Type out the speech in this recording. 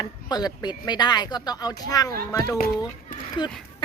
เปิดปิดไม่ได้ก็ต้องเอาช่างมาดู คือ